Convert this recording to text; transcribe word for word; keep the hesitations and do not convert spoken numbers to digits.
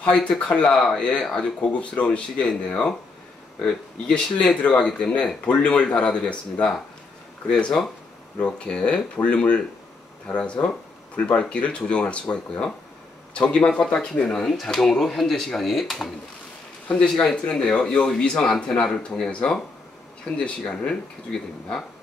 화이트 칼라의 아주 고급스러운 시계인데요. 이게 실내에 들어가기 때문에 볼륨을 달아드렸습니다. 그래서 이렇게 볼륨을 달아서 불밝기를 조정할 수가 있고요. 전기만 껐다 키면은 자동으로 현재 시간이 됩니다. 현재 시간이 뜨는데요. 이 위성 안테나를 통해서 현재 시간을 켜주게 됩니다.